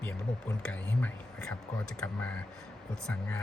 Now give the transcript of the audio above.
ปลี่ยนระบบกลไกให้ใหม่นะครับ ก็จะกลับมากดสั่งงาน